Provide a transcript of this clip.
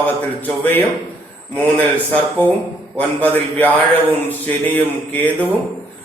ഭാവത്തിൽ ചൊവ്വയും, 3-ൽ സർപ്പവും, 9-ൽ വ്യാഴവും ശനിയും കേതുവും,